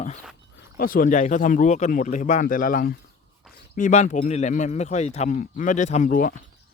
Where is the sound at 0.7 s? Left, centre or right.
Left.